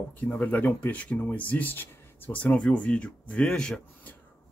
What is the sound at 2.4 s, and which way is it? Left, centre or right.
Speech, centre.